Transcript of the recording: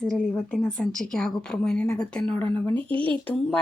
ಇದರಲ್ಲಿ ಇವತ್ತಿನ ಸಂಚಿಕೆ ಹಾಗೂ ಪ್ರೊಮೋ ಏನೇನಾಗುತ್ತೆ ನೋಡೋಣ ಬನ್ನಿ. ಇಲ್ಲಿ ತುಂಬ.